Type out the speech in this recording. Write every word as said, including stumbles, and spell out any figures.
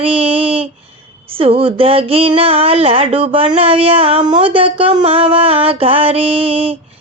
શુદ્ધ ઘીના લાડુ બનાવ્યા, મોદક માવા ઘારી.